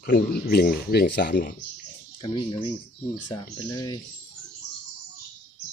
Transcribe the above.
คันวิ่งนี่วิ่งสามเนาะ กันวิ่งก็วิ่งวิ่งสามไปเลย